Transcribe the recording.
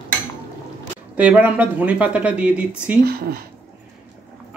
তো এবার আমরা ধনে পাতাটা দিয়ে দিচ্ছি।